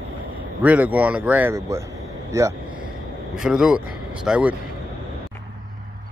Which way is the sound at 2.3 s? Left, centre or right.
Centre.